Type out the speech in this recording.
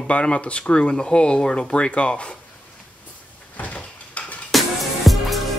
Bottom out the screw in the hole or it'll break off.